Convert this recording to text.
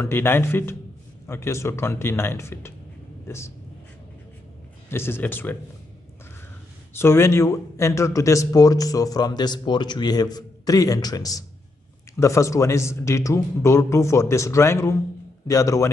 29 feet. Okay, so 29 feet. This is its width. So when you enter to this porch, so from this porch we have three entrances. The first one is D2, door 2 for this drawing room. The other one